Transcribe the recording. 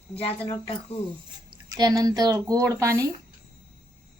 जास्त नको टाकू. त्यानंतर गोड पाणी.